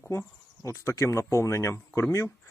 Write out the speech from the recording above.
От з таким наповненням кормів.